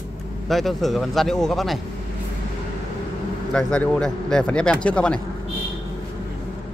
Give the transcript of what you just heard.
Đây tôi thử phần radio các bác này. Đây radio đây, đây là phần FM trước các bác này.